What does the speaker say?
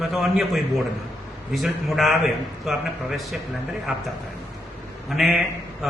તો અન્ય કોઈ બોર્ડના રિઝલ્ટ મોડા આવે તો આપણે પ્રવેશ છે પેલા અંદર આપતા હતા. અને